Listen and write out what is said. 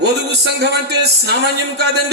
వధువు సంఘం అంటే సామాన్యం కాదండి.